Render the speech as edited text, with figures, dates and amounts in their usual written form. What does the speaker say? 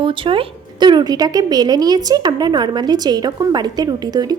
পৌঁছয়। তো রুটিটাকে বেলে নিয়েছি। আমরা নর্মালি যেই রকম বাড়িতে রুটি তৈরি